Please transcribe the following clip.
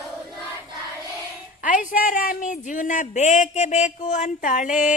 ಐಷಾರಾಮಿ ಜೀವನ ಬೇಕೇ ಬೇಕು ಅಂತಾಳೆ.